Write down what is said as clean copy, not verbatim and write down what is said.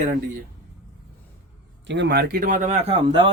Guarantee છે, કેમ કે માર્કેટમાં તમે આખા અમદાવાદ.